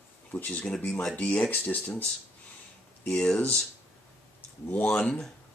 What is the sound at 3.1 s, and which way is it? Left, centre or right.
Speech, centre.